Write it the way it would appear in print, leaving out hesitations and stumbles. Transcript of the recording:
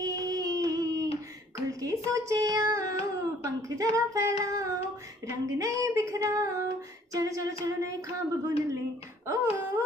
खुल के सोचे आओ, पंख जरा फैलाओ, रंग नए बिखराओ, चलो चलो चलो नए ख्वाब बुन ले। ओ।